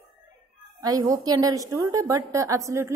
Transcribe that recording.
I hope you understood, but absolutely.